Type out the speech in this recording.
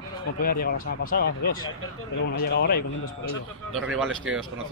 Como podía haber llegado la semana pasada, hace dos. Pero bueno, ha llegado ahora y contentos por ello. Dos rivales que os conocéis.